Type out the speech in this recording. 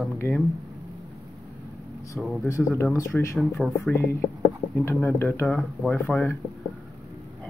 Some game. So this is a demonstration for free internet data Wi-Fi.